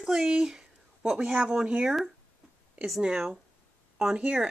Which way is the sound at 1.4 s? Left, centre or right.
Right.